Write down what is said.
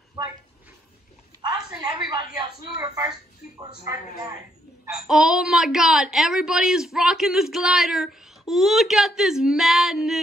Like, us and everybody else, we were the first people to start the game. Oh my god, everybody is rocking this glider. Look at this madness.